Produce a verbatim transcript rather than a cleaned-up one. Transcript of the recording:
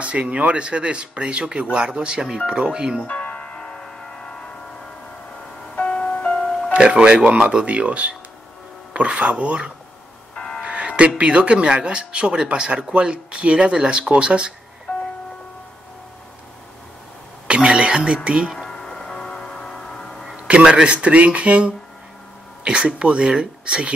Señor, ese desprecio que guardo hacia mi prójimo. Te ruego, amado Dios, por favor, te pido que me hagas sobrepasar cualquiera de las cosas que me alejan de ti, que me restringen ese poder seguir.